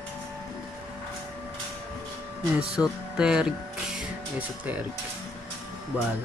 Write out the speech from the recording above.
Esoteric, esoteric.